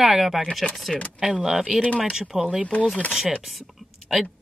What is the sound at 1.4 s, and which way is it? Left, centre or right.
Speech, centre.